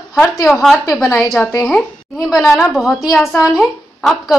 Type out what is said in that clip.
हर त्योहार पे बनाए जाते हैं। इन्हें बनाना बहुत ही आसान है। आप